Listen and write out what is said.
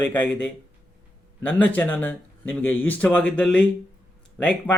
ಬೇಕಾಗಿದೆ. ನನ್ನ ಚಾನಲ್ ನಿಮಗೆ ಇಷ್ಟವಾಗಿದ್ದಲ್ಲಿ ಲೈಕ್ ಮಾಡಿ.